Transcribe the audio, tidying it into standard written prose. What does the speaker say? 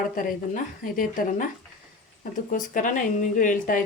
ಮಾಡ್ತಾರೆ ಇದನ್ನು ಇದೇ ಥರನ. ಅದಕ್ಕೋಸ್ಕರ ನಿಮಗೂ ಹೇಳ್ತಾ.